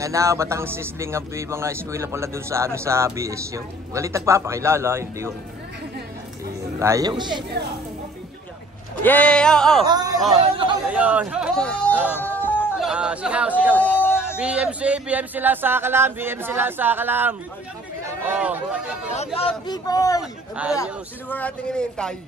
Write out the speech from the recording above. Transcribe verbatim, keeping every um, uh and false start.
Ano, Batang Sisling ang mga eskwela pala dun sa amin sa B S U. Galit nagpapakilala, hindi yung ayos. Yeah, oh, oh. Oh, ayun. Oh. Ah, sigaw, sigaw. B M C, B M C lang sa kalam, B M C lang sa kalam. Oh. B-boy! Ayos. Sino ba natin hinihintay?